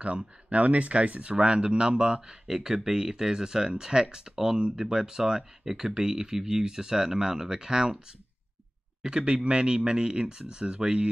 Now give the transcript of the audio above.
Now in this case it's a random number. It could be if there's a certain text on the website. It could be if you've used a certain amount of accounts. It could be many, many instances where you